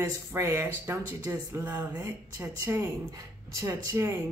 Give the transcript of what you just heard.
It's fresh. Don't you just love it? Cha-ching, cha-ching.